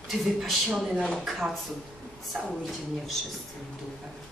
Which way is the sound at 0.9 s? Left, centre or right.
Centre.